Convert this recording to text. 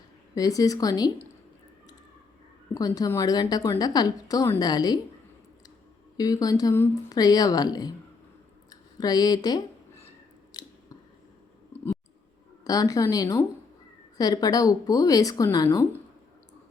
వేసేసుకొని కొంచెం అడుగంటకుండా కలుపుతూ ఉండాలి. ఇవి కొంచెం ఫ్రై అవ్వాలి. ఫ్రై అయితే దాంట్లో నేను సరిపడా ఉప్పు వేసుకున్నాను.